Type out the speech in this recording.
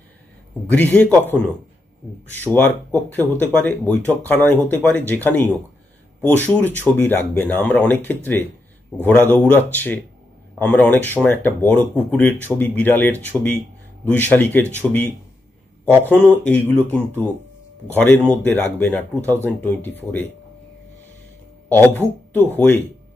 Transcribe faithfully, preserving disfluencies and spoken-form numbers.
গৃহে কখনো শোয়ার কক্ষে হতে পারে, বৈঠকখানায় হতে পারে, যেখানেই হোক, পশুর ছবি রাখবে না। আমরা অনেক ক্ষেত্রে ঘোড়া দৌড়াচ্ছে, আমরা অনেক সময় একটা বড় কুকুরের ছবি, বিড়ালের ছবি, দুই শালিকের ছবি, কখনো এইগুলো কিন্তু ঘরের মধ্যে রাখবে না two thousand twenty ফোরে। অভুক্ত হয়ে।